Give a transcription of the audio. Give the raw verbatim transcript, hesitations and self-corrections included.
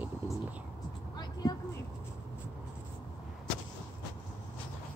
All right, Kale, come here.